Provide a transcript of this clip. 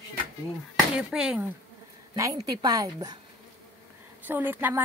Shipping. Shipping, 95. Sulit naman.